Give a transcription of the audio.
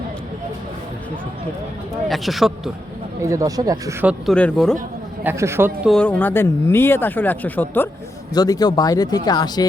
170। এই যে দর্শক, 170-এর গরু, 170 ওনাদের নিয়ত আসলে 170। যদি কেউ বাইরে থেকে আসে।